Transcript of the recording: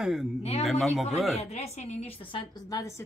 Nemamo njihove ni adrese ni ništa, sad 20.